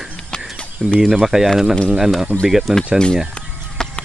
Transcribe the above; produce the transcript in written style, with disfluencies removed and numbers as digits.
Hindi na makayanan ng ano, bigat ng tiyan niya.